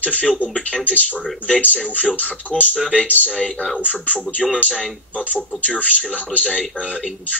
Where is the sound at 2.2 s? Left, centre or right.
Left.